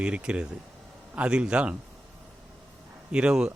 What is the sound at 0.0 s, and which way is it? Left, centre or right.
Speech, centre.